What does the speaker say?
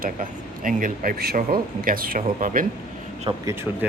টাকা। Angle pipe সহ, gas সহ পাবেন সব কিছু।